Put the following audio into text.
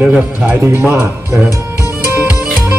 นะครับขายดีมากนะฮะ